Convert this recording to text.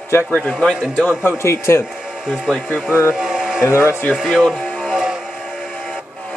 Jack Richards 9th, and Dylan Poteet 10th. There's Blake Cooper and the rest of your field.